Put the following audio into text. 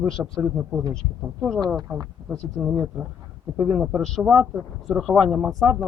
Вище абсолютної позначки, там теж там, относительно метра. Відповідно, перешивати з урахуванням мансардного.